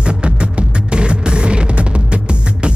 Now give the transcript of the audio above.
(no speech)